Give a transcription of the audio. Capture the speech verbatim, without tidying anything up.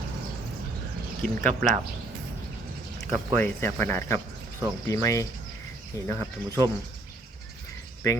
กินกับลาบ กับก้อยแซ่บขนาดครับช่วงปีใหม่ นี่เนาะครับท่านผู้ชม เป็น